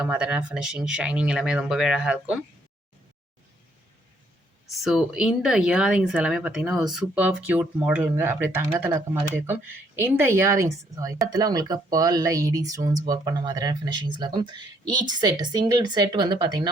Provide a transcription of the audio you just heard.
மாதிரியான finishing, shining எல்லாமே ரொம்பவே அழகாக இருக்கும். ஸோ இந்த இயரிங்ஸ் எல்லாமே பார்த்தீங்கன்னா ஒரு சூப்பர் க்யூட் மாடலுங்க. அப்படியே தங்கத்தில் இருக்க மாதிரி இருக்கும். இந்த இயரிங்ஸ் சாரி உங்களுக்கு பேர்லில் ஏடி ஸ்டோன்ஸ் ஒர்க் பண்ண மாதிரியான ஃபினிஷிங்ஸில் இருக்கும். Each set, single set வந்து பார்த்தீங்கன்னா.